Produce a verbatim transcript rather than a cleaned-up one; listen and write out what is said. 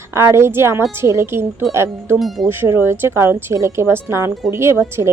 আর এই যে আমার ছেলে কিন্তু একদম বসে রয়েছে, কারণ ছেলেকে এবার স্নান করিয়ে এবার ছেলে।